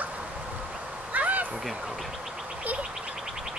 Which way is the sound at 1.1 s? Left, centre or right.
Right.